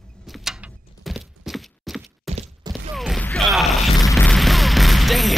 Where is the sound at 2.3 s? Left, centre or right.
Right.